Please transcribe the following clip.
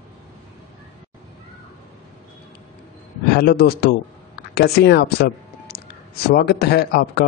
Hello दोस्तों, कैसे हैं आप सब। स्वागत है आपका।